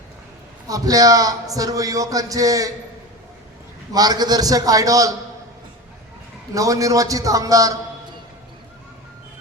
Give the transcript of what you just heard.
आपल्या सर्व युवकांचे मार्गदर्शक, आयडॉल, नवनिर्वाचित आमदार.